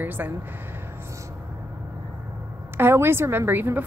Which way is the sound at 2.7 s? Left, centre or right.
Right.